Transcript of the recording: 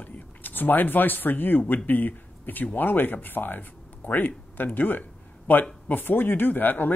So my advice for you would be, if you want to wake up at 5, great, then do it. But before you do that, or